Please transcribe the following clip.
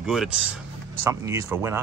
Good, it's something used for winter.